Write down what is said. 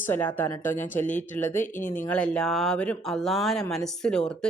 സ്വലാത്താണ് കേട്ടോ ഞാൻ ചൊല്ലിയിട്ടുള്ളത്. ഇനി നിങ്ങളെല്ലാവരും അള്ളാഹിനെ മനസ്സിലോർത്ത്.